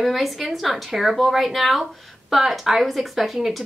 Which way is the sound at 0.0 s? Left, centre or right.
Centre.